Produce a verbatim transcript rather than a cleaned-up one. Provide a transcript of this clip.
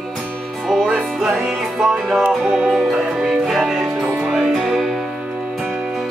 For if they find our haul, there we get it away.